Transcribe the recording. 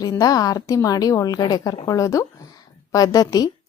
ಆರತಿ ಮಾಡಿ ಒಳಗಡೆ ಕರ್ಕೊಳ್ಳೋದು ಪದ್ಧತಿ.